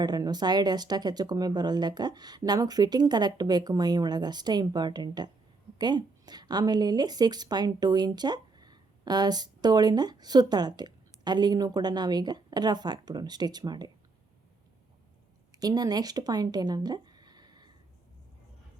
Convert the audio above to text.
ನೀವು ಸೈಡ್ ಎಷ್ಟಾಗಿ ಹೆಚ್ಚು ಕಮ್ಮಿ ಬರೋಲ್ದಕ್ಕೆ ನಮಗೆ ಫಿಟ್ಟಿಂಗ್ ಕರೆಕ್ಟ್ ಬೇಕು ಮೈ ಒಳಗೆ, ಅಷ್ಟೇ ಇಂಪಾರ್ಟೆಂಟ್. ಓಕೆ, ಆಮೇಲೆ ಇಲ್ಲಿ 6.2 ಇಂಚ ತೋಳಿನ ಸುತ್ತಳತೆ, ಅಲ್ಲಿಗೂ ಕೂಡ ನಾವೀಗ ರಫ್ ಹಾಕ್ಬಿಡೋಣ ಸ್ಟಿಚ್ ಮಾಡಿ. ಇನ್ನು ನೆಕ್ಸ್ಟ್ ಪಾಯಿಂಟ್ ಏನಂದರೆ.